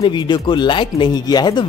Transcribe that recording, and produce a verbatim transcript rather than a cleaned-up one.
Video को like नहीं किया है तो।